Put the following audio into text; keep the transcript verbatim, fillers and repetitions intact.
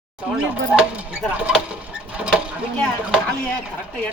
Sound ಈ ಥರ. ಅದಕ್ಕೆ ನಮ್ಮ ಕಾಲಿಗೆ ಕರೆಕ್ಟ್.